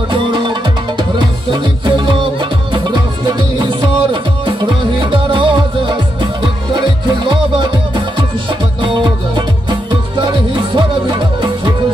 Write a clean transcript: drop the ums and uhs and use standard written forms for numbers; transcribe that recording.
دارم. رفته کلاب، رفته حصار، راهی دراز است. دختر کلاب چه خوش بناز است، دختر حصار چه خوش.